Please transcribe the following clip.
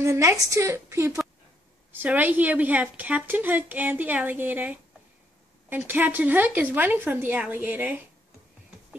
The next two people. So right here we have Captain Hook and the alligator. And Captain Hook is running from the alligator.